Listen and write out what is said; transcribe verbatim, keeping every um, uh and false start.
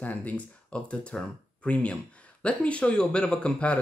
Of the term premium. Let me show you a bit of a comparison.